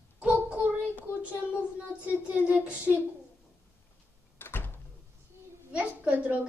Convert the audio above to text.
Kukuryku, czemu w nocy tyle krzyku? Gwiazdko droga.